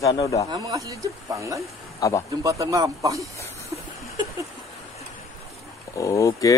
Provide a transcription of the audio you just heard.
Sana udah. Emang asli Jepang kan? Apa? Jembatan Mampang. Oke.